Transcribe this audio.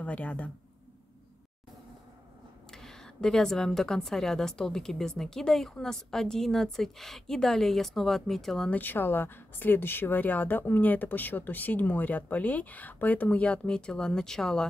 Ряда. Довязываем до конца ряда столбики без накида, их у нас 11. И далее я снова отметила начало следующего ряда. У меня это по счету седьмой ряд полей, поэтому я отметила начало.